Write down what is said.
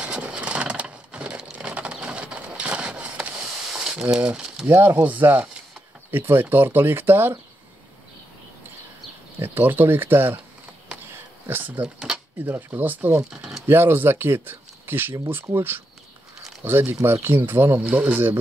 Jár hozzá, itt van egy tartaléktár. Egy tartaléktár. Ezt szerintem ide rakjuk az asztalon. Jár hozzá két kis imbuszkulcs. Az egyik már kint van,